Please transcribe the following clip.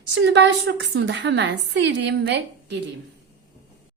Şimdi ben şu kısmı da hemen sıyırayım ve geleyim.